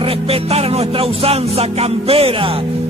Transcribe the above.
Respetar nuestra usanza campera.